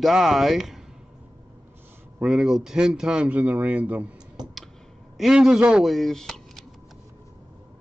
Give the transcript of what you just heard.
Die. We're going to go 10 times in the random. And as always,